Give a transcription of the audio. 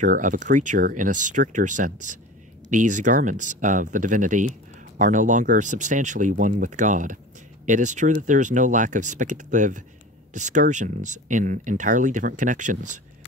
Of a creature in a stricter sense. These garments of the divinity are no longer substantially one with God. It is true that there is no lack of speculative discursions in entirely different connections.